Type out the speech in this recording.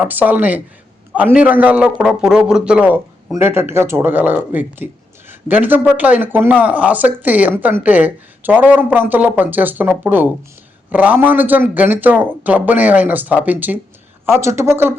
పాఠశాలని అన్ని రంగాల్లో కూడా పురోభివృద్ధిలో ఉండేటట్టుగా చూడగల వ్యక్తి. గణితం పట్ల ఆయనకున్న ఆసక్తి ఎంతంటే, చోడవరం ప్రాంతంలో పనిచేస్తున్నప్పుడు రామానుజన్ గణిత క్లబ్ని ఆయన స్థాపించి ఆ చుట్టుపక్కల.